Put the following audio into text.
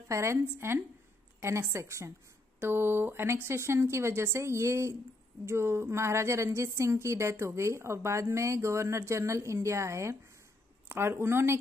Interference and annexation. तो annexation की वजह से ये जो महाराजा रंजीत सिंह की डेथ हो गई और बाद में गवर्नर जनरल इंडिया आए और उन्होंने।